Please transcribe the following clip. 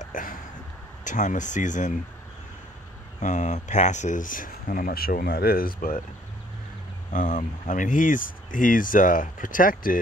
Time of season passes, and I'm not sure when that is, but I mean, he's protected.